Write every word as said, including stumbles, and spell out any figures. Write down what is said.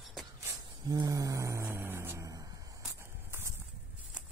うーん。